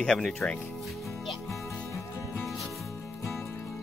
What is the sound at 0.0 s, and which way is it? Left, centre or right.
Speech, centre.